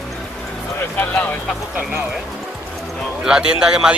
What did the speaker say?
Está al lado, está justo al lado, ¿eh? La tienda que me ha